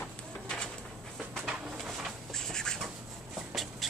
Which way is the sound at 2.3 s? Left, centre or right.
Centre.